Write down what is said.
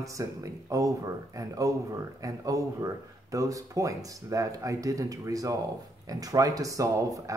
Constantly, over and over and over, those points that I didn't resolve and try to solve.